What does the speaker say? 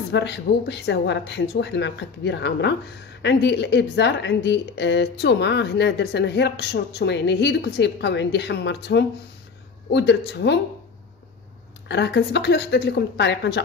قزبر حبوب حتى هو راه طحنته واحد المعلقة كبيرة عامرة. عندي الابزار، عندي الثومه، هنا درت أنا غير قشور الثومه، يعني هي دوك اللي تيبقاو عندي حمرتهم ودرتهم. راه كنسبق لي وحطيت لكم الطريقة ان شاء.